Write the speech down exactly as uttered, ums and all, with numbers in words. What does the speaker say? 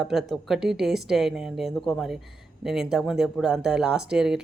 ప్రతి ఒక్కటి టేస్టీ అయినాయండి. ఎందుకో మరి నేను ఇంతకుముందు ఎప్పుడు అంత లాస్ట్ ఇయర్.